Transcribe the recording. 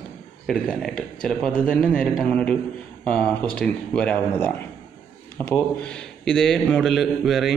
എടുക്കാനായിട്ട്. ചിലപ്പോൾ അത് തന്നെ നേരിട്ട് അങ്ങനൊരു ക്വസ്റ്റ്യൻ വരാവുന്നതാണ്. അപ്പോൾ ഇതേ മോഡൽ വേറെയും.